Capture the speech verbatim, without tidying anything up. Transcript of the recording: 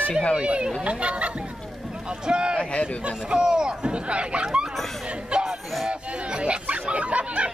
See how he threw that? That had to have been the call.